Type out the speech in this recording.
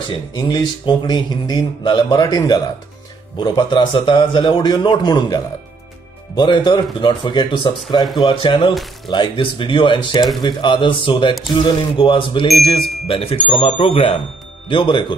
भाशेन इंग्लीश, कोंकणी, हिंदीन नाल्यार मराठीन घालात. बरोवपाक त्रास जाता जाल्यार ऑडियो नोट म्हणून घालात. बरें तर, do not forget to subscribe to our channel, like this video and share it with others so that children in Goa's villages benefit from our program. देव बरें करूं.